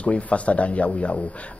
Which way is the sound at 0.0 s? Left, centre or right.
Left.